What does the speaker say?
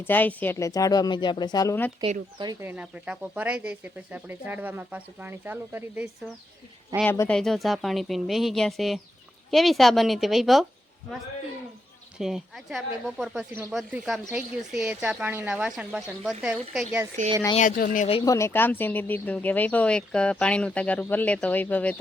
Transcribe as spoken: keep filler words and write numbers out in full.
જાય છે એટલે ઝાડવામાં જે આપણે ચાલુ નથી કર્યું, કરી કરીને આપણે ટાંકો ભરાઈ જાય છે, પછી આપણે ઝાડવામાં પાછું પાણી ચાલુ કરી દઈશું. અહીંયા બધા જો ચા પાણી પીને બેસી ગયા છે. કેવી ચા બની હતી વૈભવ? મસ્તી છે. આજે આપણે બપોર પછીનું બધું કામ થઈ ગયું છે. ચા પાણીના વાસણ બાસણ બધા ઉટકાઈ ગયા છે. અને અહીંયા જો મેં વૈભવને કામ સીંધી દીધું કે વૈભવ એક પાણીનું તગારું ભરી લે, તો વૈભવે.